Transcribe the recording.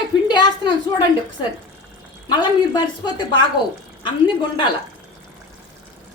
పిండి వేస్తున్నాను చూడండి ఒకసారి, మళ్ళీ మీరు మర్చిపోతే బాగోవు. అన్నీ బొండాల.